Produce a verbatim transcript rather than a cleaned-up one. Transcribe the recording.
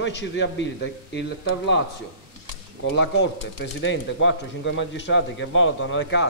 Noi ci riabilita il Tar Lazio con la Corte, Presidente, quattro cinque magistrati che valutano le case.